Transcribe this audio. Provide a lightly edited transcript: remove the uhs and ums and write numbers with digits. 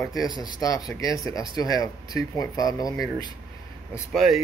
Like this and stops against it, I still have 2.5 millimeters of space.